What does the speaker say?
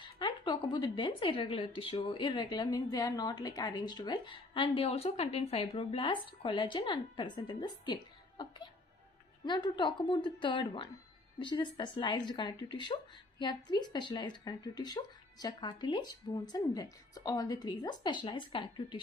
And to talk about the dense irregular tissue, irregular means they are not like arranged well, and they also contain fibroblast, collagen and present in the skin. Okay. Now to talk about the third one, which is a specialized connective tissue. We have three specialized connective tissue, which are cartilage, bones and blood. So all the three are specialized connective tissue.